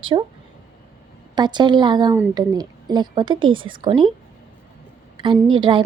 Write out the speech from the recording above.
పచ్చడిలాగా ఉంటుంది. లేకపోతే తీసేసుకొని అన్ని డ్రై.